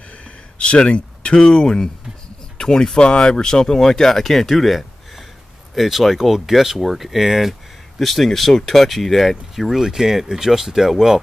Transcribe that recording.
Setting 2 and 25 or something like that. I can't do that. It's like all guesswork, and this thing is so touchy that you really can't adjust it that well.